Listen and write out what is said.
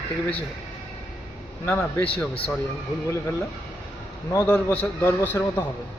থেকে বেশি, না না বেশি হবে, সরি আমি ভুল বলে ফেললাম, 9-10 বছর, 10 বছরের মতো হবে।